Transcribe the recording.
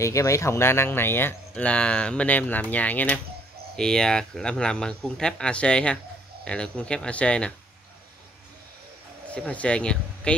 Thì cái bẫy thòng đa năng này á là bên em làm nhà nghe em. Thì làm bằng khuôn thép AC ha. Này là khuôn thép AC nè. Thép AC nha. Cái.